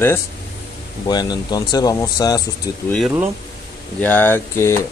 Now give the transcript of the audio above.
Bueno, entonces vamos a sustituirlo, ya que